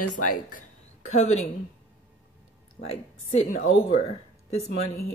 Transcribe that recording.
Is like coveting, like sitting over this money.